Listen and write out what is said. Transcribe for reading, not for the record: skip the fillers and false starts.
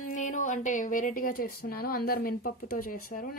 నేను అంటే వెరైటీగా చేస్తున్నాను, అందరు మినపప్పుతో చేస్తారు.